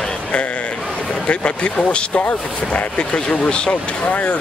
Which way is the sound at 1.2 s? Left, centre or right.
Left.